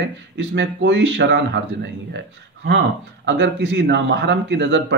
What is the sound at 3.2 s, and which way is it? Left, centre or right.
Speech, right.